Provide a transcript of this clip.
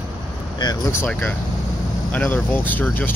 Yeah, it looks like another Volkster just